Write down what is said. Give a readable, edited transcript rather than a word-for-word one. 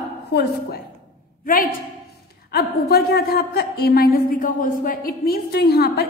Whole square, right. अब ऊपर क्या था आपका a minus B का whole square, it means जो यहाँ पर